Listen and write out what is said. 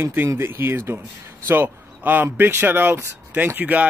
thing that he is doing. So big shout outs. Thank you guys.